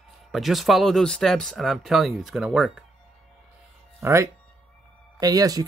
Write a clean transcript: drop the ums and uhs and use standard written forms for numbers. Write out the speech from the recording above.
But just follow those steps and I'm telling you, it's going to work. All right. And yes, you